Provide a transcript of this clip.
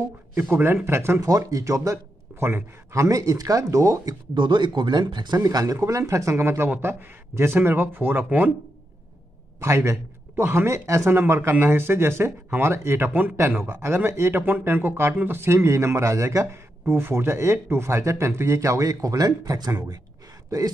Equivalent fraction for each of the following. हमें इसका दो दो इक्विवेलेंट फ्रैक्शन निकालने। इक्विवेलेंट फ्रैक्शन का मतलब होता है जैसे मेरे पास 4/5 है तो हमें ऐसा नंबर करना है इससे जैसे हमारा 8/10 होगा। अगर मैं 8/10 को काट लूँ तो सेम यही नंबर आ जाएगा, 2 4 जा 8, 2 5 जा 10। तो ये क्या हो गया, इक्विवेलेंट फ्रैक्शन हो गए। तो इस